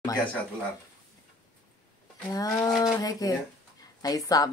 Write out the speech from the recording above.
كاسات بالأرض. يا هيك هي صعبة.